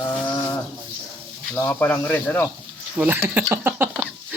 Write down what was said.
Wala ka palang red, ano? Wala.